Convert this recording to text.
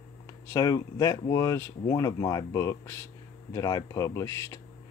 So that was one of my books that I published.